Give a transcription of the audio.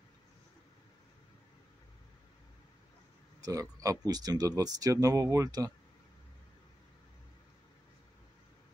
Так, опустим до 21 вольта.